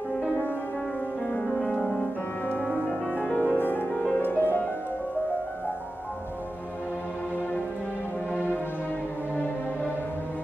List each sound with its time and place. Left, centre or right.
3.3 s music: left